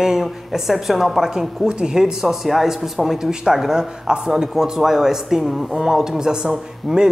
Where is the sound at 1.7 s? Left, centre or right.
Right.